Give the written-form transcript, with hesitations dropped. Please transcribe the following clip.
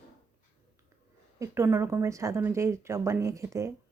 একটু অন্যরকমের স্বাদ অনুযায়ী চপ বানিয়ে খেতে।